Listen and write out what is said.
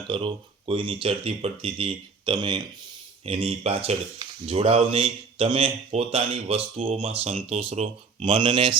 કરો. કોઈની ચડતી પડતીથી તમે એની પાછળ જોડાઓ નહીં. તમે પોતાની વસ્તુઓમાં સંતોષ રહો, મનને.